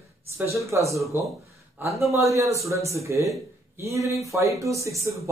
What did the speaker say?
Special class இருக்கும். அந்த மாதிரியான ஸ்டூடெண்ட்ஸுக்கு ஈவினிங் 5 to 6க்கு.